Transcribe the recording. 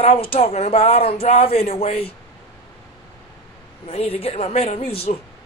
I was talking about. I don't drive anyway. I need to get my Metamucil.